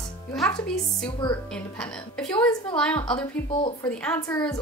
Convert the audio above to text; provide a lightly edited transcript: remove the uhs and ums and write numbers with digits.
You have to be super independent. If you always rely on other people for the answers